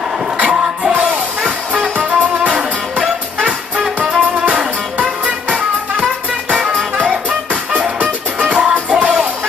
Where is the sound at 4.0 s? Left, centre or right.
Right.